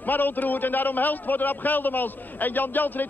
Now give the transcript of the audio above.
Maar ontroerd en daarom helst wordt Ab Geldermans. En Jan Jansen.